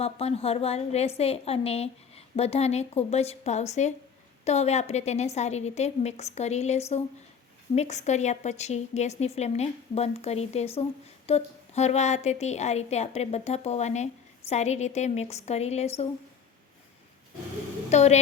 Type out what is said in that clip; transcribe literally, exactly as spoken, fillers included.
પણ હળવા રહેશે અને બધાને ખૂબ જ ભાવશે. તો હવે આપણે તેને સારી રીતે મિક્સ કરી લેશું. મિક્સ કર્યા પછી ગેસની ફ્લેમને બંધ કરી દેશું. તો હળવા હાથેથી આ રીતે આપણે બધા પૌવાને સારી રીતે મિક્સ કરી લેશું. તો.